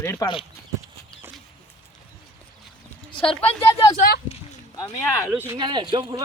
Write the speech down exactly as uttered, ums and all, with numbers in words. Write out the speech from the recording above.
Red પાડો. સરપંચ જ્યાં છો? અમે આ હાલુ સિંગનાને અડ્ડો ફોડવા.